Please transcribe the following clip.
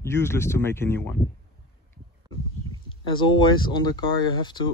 Useless to make a new one. As always on the car you have to